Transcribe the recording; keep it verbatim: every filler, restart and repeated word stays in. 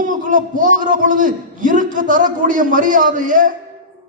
ரூமுக்குள்ள போகிற பொழுது இருக்கு தரக்கூடிய மரியாதையே.